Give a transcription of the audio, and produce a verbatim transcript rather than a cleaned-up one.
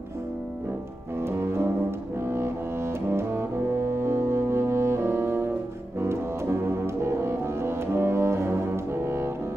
(no speech)